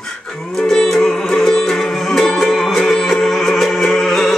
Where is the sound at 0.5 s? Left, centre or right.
Centre.